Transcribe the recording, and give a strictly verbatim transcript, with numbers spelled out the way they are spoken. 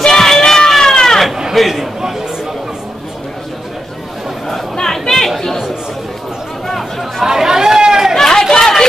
Vedi? Dai, metti! Dai, Forti!